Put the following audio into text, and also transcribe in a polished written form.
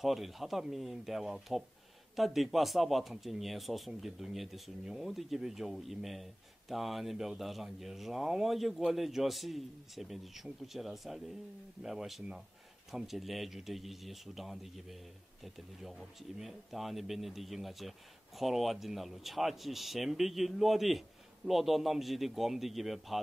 མཐོ་རིས་ལྷ་དང་མིའི་བདེ་བ་ཐོབ། ད་སྡིག་པ་བསགས་པ་ཐམས་ཅད་ངན་སོང་གསུམ་གྱི་སྡུག་བསྔལ་འདི་ཚུ་མྱོང་སྟེ་གི་སྦེ་འགྱོཝ་ཨིན་མས། ད་ཨ་ནི་འབདཝ་ད་རང་གི་རང་དབང་གི་སྒོ་ལས་འགྱོ་ས་ཟེར་མི་འདི་ཆུང་ཀུ་ཅིག་ར་རྩ་ལས་མེད་པར་ཞིནམ་ལས་ཐམས་ཅད་ལས་རྒྱུ་འབྲས་ཀྱི་རྗེས་སུ་འབྲངས་ཏེ་གི་སྦེ་ཏེ་དེ་ལས་འགྱོ་དགོཔ་ཅིག་ཨིན་མས། ད་ཨ་ནི་འབད་ནི་འདི་གིས་ང་བཅས་འཁོར་བ་འདི་ནང་ལུ་ཆགས་ཅིང་ཞེན་པའི་གི་བློ་འདི་བློ་ལྡོག་རྣམ་བཞི་འདི་སྒོམ་སྟེ་གི་སྦེ་ཕར།